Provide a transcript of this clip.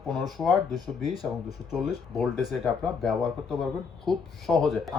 1500 watt, 220 এবং 240 voltage এটা আপনারা ব্যবহার করতে পারবেন খুব সহজে।